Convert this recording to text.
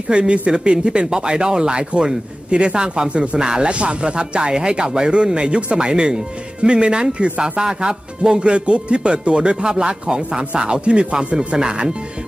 เคยมีศิลปินที่เป็นป๊อปไอดอลหลายคน ที่ได้สร้างความสนุกสนานและความประทับใจให้กับวัยรุ่นในยุคสมัยหนึ่ง หนึ่งในนั้นคือซาซ่าครับ วงเกิร์ลกรุ๊ปที่เปิดตัวด้วยภาพลักษณ์ของสามสาวที่มีความสนุกสนาน